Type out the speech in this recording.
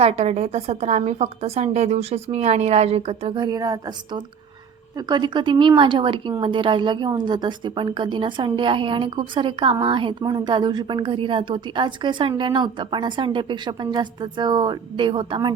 Saturday. तसं तर आम्ही फक्त संडे दिवशीच मी आणि राज एकत्र घरी राहत असतो. तर कधी कधी मी माझ्या वर्किंगमध्ये राजला घेऊन जात असते, पण कधी ना संडे आहे आणि खूप सारे कामं आहेत म्हणून त्या दिवशी पण घरी राहत होती. आज काही संडे नव्हतं, पण संडेपेक्षा पण जास्तच डे होता.